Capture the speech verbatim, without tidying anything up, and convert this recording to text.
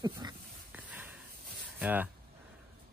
Ya.